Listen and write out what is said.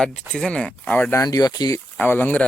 આજથી છે ને આવા દાંડીઓ આખી આવા લંગરા.